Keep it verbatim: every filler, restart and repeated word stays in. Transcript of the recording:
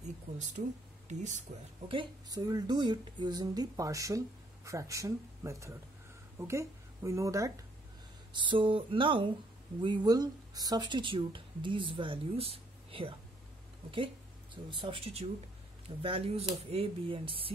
Equals to t square. Okay, so we will do it using the partial fraction method. Okay, we know that. So now we will substitute these values here. Okay, so we'll substitute the values of A, B and C.